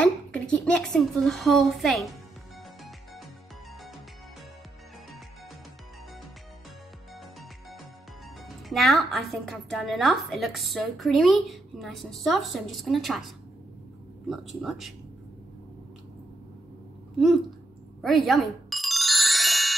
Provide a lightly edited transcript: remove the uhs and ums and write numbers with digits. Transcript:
I'm gonna keep mixing for the whole thing. Now I think I've done enough. It looks so creamy and nice and soft, so I'm just gonna try some. Not too much. Very yummy.